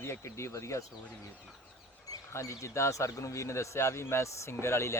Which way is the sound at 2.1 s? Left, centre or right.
Left.